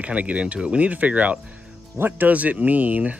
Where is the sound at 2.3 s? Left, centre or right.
Right.